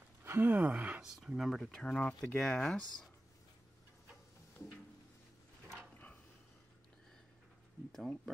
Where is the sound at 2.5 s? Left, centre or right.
Centre.